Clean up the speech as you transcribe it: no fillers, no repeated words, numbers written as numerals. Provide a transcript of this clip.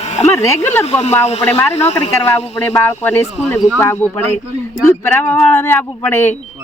અમારે રેગ્યુલર ગામમાં આવવું પડે, મારે નોકરી કરવા આવવું પડે, બાળકોને સ્કૂલે મૂકવા આવવું પડે, દૂધ ભરાવા વાળાને આવવું પડે.